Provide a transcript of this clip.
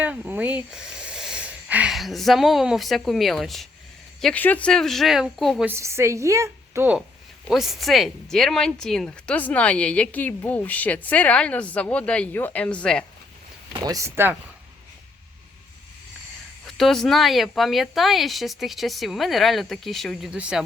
Ми замовимо всяку мелоч. Якщо це вже у когось все є, то ось це дермантин. Хто знає, який був ще, це реально з завода ЮМЗ. Ось так. Хто знає, пам'ятає ще з тих часів, у мене реально такий ще у дідуся.